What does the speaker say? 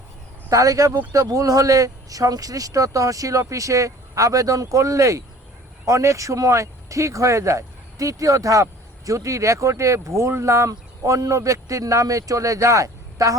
তালিকাভুক্ত ভুল হলে সংশ্লিষ্ট তহসিল অফিসে আবেদন করলেই অনেক সময় ঠিক হয়ে যায়। তৃতীয় ধাপ, যদি রেকর্ডে ভুল নাম অন্য ব্যক্তির নামে চলে যায়, তাহলে।